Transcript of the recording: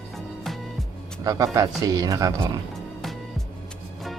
แล้วก็ 84 นะครับผม